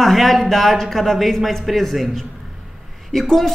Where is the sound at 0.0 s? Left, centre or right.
Centre.